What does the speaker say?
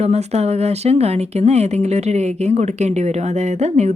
ഉടമസ്ഥാവകാശം കാണിക്കുന്ന ഏതെങ്കിലും ഒരു രേഖയും കൊടുക്കേണ്ടി വരും. അതായത് നികുതി.